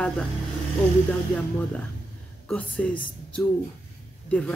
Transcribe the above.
Father or without their mother. God says, do the right.